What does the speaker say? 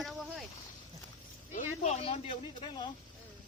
แล้วเว้ย เออ บอกนอนเดียวนี่ก็ได้เหรอ เออ